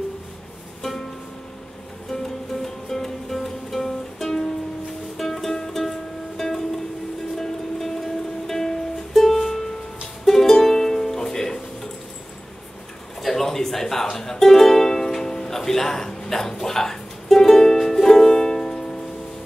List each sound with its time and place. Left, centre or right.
2.2 s music: centre
13.2 s a sound: centre
14.1 s music: centre